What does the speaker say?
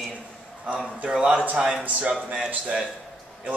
There are a lot of times throughout the match that it